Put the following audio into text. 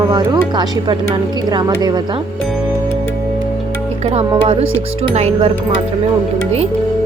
అమ్మవారు కాశీపట్టణానికి గ్రామ దేవత. ఇక్కడ అమ్మవారు 6 to 9 వరకు మాత్రమే ఉంటుంది.